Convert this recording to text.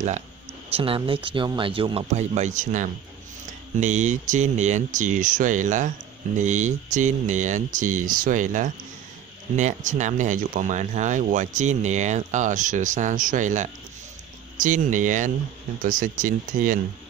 了。ឆ្នាំនេះខ្ញុំអាយុ23ឆ្នាំ。你今年几岁了？你今年几岁了？អ្នកឆ្នាំនេះអាយុប៉ុន្មានហើយ？我今年23岁了。今年不是今天。